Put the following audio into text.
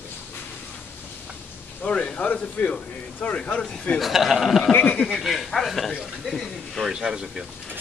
Sorry, how does it feel? Sorry, how does it feel? How does it feel? Tori, how does it feel?